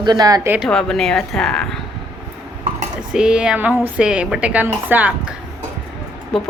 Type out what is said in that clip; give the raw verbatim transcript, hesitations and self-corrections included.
મગના ટેઠવા બનાવ્યા હતા. પછી આમાં શું છે? બટેકાનું શાક. બપોર.